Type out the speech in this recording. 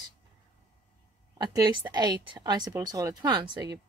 at least 8 icibals all at once. So you